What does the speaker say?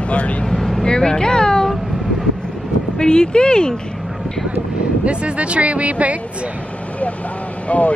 Here we go. What do you think? This is the tree we picked. Oh,